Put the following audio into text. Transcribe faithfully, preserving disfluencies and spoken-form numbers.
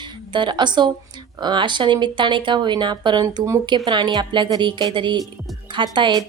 तर असो, अशा निमित्ताने का होईना, परंतु मुख्य प्राणी आपल्या घरी काहीतरी खातायत.